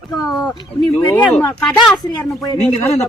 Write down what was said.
நீ பெரிய கதாசிரியர்னு போய் நீங்க தானே இந்த.